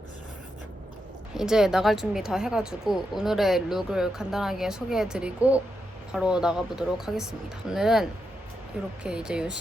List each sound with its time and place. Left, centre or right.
1.3 s speech: centre
9.0 s speech: centre